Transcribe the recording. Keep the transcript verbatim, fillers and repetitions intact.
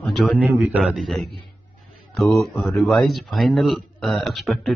Joining भी करा दी जाएगी। तो revise final expected.